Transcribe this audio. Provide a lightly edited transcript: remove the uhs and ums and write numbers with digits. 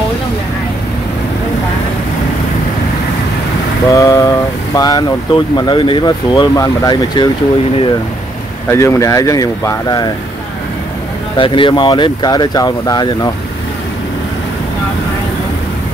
នោះម្នាក់ឯងនឹងបាន បើបានអូនទូចមកនៅនេះមកស្រួលបានម្ដាយមួយជើងជួយគ្នាហើយយើងម្នាក់ឯងចឹងយើងពិបាកដែរតែគ្នាមកនេះមិនកើតទេចោលម្ដាយឯណោះ។ ចោលម៉ែ។